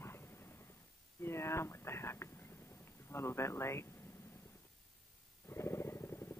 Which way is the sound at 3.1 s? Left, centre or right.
Left.